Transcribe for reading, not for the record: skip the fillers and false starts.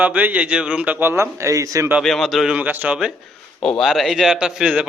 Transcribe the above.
ভাবেই এই যে রুমটা করলাম, এই সেম ভাবেই আমাদের ওই রুমের কাজটা হবে। ও আর এই যে একটা ফ্রিজে।